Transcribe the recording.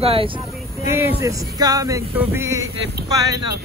Guys, this is coming to be a final.